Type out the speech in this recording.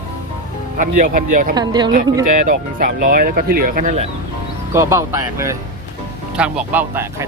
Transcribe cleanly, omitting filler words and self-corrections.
พันเดียวพันเดียวทำ พันเดียว กุญแจดอกหนึ่ง300แล้วก็ที่เหลือก็นั่นแหละ ก็เบ้าแตกเลย ทางบอกเบ้าแตกใคร